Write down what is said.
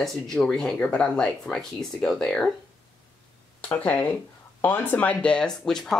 That's a jewelry hanger, but I like for my keys to go there. Okay, onto my desk, which probably